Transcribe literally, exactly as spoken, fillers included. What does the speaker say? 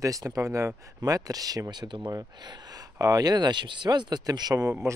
Десь, напевно, метр з чимось, я думаю. А, я не знаю, з чим це зв'язано, з тим, що, можливо,